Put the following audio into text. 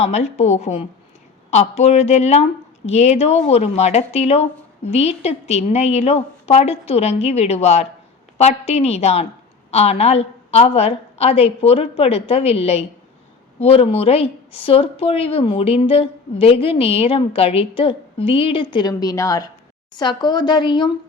போகும். அப்பொழுதெல்லாம் ஏதோ ஒரு மடத்திலோ வீட்டுத் திண்ணையிலோ படுத்துறங்கி விடுவார். பட்டினிதான். ஆனால் அவர் அதை பொருட்படுத்தவில்லை. ஒரு முறை சொற்பொழிவு முடிந்து வெகு நேரம் கழித்து வீடு திரும்பினார். சகோதரியும்